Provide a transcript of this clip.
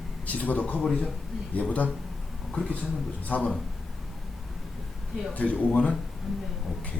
지수가 더 커버리죠? 네. 얘보다? 그렇게 찾는 거죠. 4번은? 돼요. 되죠. 5번은? 안 돼요. 오케이.